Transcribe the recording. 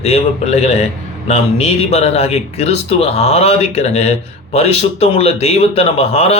தேவ பிள்ளைகளை, நாம் நீதிபரராகிய கிறிஸ்துவை ஆராதிக்கிறங்க. பரிசுத்தம் உள்ள தெய்வத்தை நம்ம.